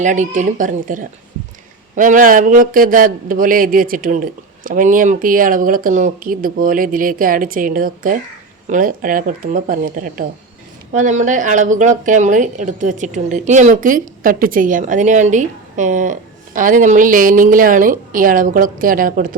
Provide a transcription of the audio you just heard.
എല്ലാ ഡീറ്റെയിലും പറഞ്ഞു തരാം. അപ്പോൾ നമ്മൾ അളവുകളൊക്കെ ഇതുപോലെ എഴുതി വെച്ചിട്ടുണ്ട്. അപ്പോൾ ഇനി നമുക്ക് ഈ അളവുകളൊക്കെ നോക്കി ഇതുപോലെ ഇതിലേക്ക് ആഡ് ചെയ്യേണ്ടതൊക്കെ നമ്മൾ അടയാളപ്പെടുത്തുമ്പോൾ പറഞ്ഞു തരാം കേട്ടോ. അപ്പോൾ നമ്മുടെ അളവുകളൊക്കെ നമ്മൾ എടുത്തു വെച്ചിട്ടുണ്ട്. ഇനി നമുക്ക് കട്ട് ചെയ്യാം. അതിനുവേണ്ടി ആദ്യം നമ്മൾ ലൈനിങ്ങിലാണ് ഈ അളവുകളൊക്കെ അടയാളപ്പെടുത്തുന്നത്.